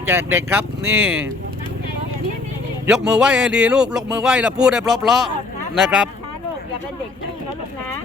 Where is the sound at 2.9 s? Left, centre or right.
Centre.